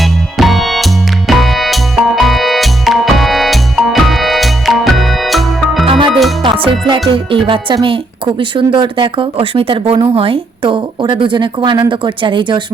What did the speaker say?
আমাদের পাশের ফ্ল্যাটের এই বাচ্চা মেয়ে খুবই সুন্দর, দেখো অস্মিতার বনু হয়, তো ওরা দুজনে খুব আনন্দ করছে। আর এই যে।